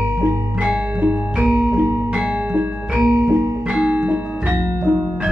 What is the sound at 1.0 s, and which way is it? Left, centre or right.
Music, right.